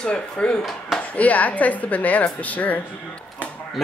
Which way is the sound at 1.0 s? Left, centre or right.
Left.